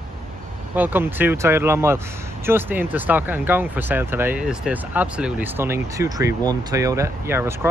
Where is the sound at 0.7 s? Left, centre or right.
Centre.